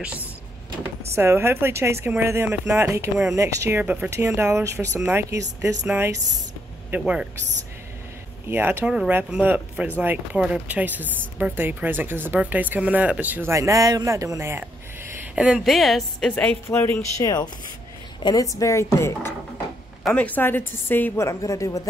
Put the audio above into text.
So hopefully Chase can wear them. If not, he can wear them next year. But for $10 for some Nikes this nice, it works. Yeah, I told her to wrap them up for like part of Chase's birthday present because his birthday's coming up. But she was like, no, I'm not doing that. And then this is a floating shelf, and it's very thick. I'm excited to see what I'm going to do with